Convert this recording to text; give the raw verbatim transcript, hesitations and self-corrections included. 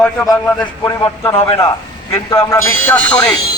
হয়তো বাংলাদেশ পরিবর্তন হবে না, কিন্তু আমরা বিশ্বাস করি।